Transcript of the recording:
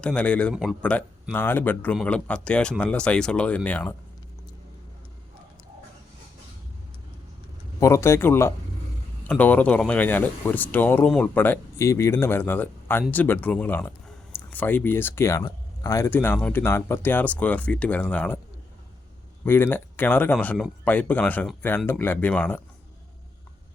നിലയിലും ഉൾപ്പെടെ 4 ബെഡ്റൂമുകളും അത്യാവശ്യം നല്ല സൈസുള്ളത് തന്നെയാണ്. പുറത്തേക്കുള്ള ഡോറ് തുറന്നു കഴിഞ്ഞാൽ ഒരു സ്റ്റോർ റൂം ഉൾപ്പെടെ ഈ വീടിന് വരുന്നത് 5 ബെഡ്റൂമുകളാണ്. 5 BHK ആണ്. 1446 സ്ക്വയർ ഫീറ്റ് വരുന്നതാണ്. വീടിന് കിണർ കണക്ഷനും പൈപ്പ് കണക്ഷനും രണ്ടും ലഭ്യമാണ്.